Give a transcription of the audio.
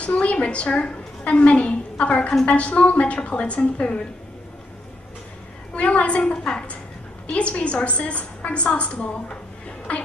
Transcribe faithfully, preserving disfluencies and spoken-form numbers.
Richer than many of our conventional metropolitan food. Realizing the fact these resources are exhaustible, I